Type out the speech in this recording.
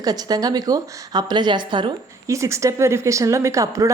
ఖచ్చితంగా మీకు అప్లై చేస్తారు. ఈ 6 స్టెప్ వెరిఫికేషన్లో మీకు అప్రూవ్డ్.